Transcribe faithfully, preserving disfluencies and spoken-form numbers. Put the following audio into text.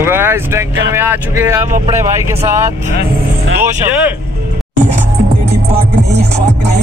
Guys tanker में आ चुके हैं हम अपने भाई के साथ। दो शब्द।